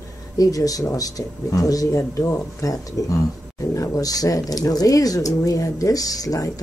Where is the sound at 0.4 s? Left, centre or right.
Left.